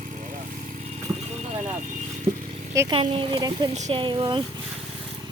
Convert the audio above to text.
এখানে দুইটা খুলছে এবং।